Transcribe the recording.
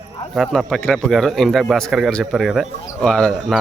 రత్న పక్కిరప్ప గారు, ఇందాక భాస్కర్ గారు చెప్పారు కదా, నా.